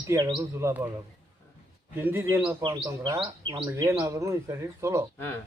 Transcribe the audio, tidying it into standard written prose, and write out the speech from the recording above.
ಆಗೋದು, ಜುಲಾಬ್ ಆಗೋದು. ತಿಂದಿದ್ದೇನಪ್ಪ ಅಂತಂದ್ರೆ ನಮಗೇನಾದ್ರೂ ಈ ಶರೀರ ಚಲೋ.